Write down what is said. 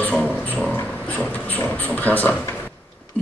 Sont prêts à ça.